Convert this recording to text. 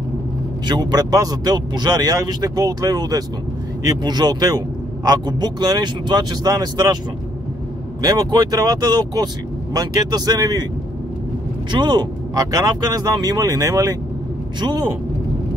Ще го предпазват те от пожари. Я вижте какво от лево отдесно. И е пожълтело. Ако букна нещо, това ще стане страшно. Няма кой тревата да окоси. Банкета се не види. Чудо! А канавка не знам има ли, няма ли. Чудо!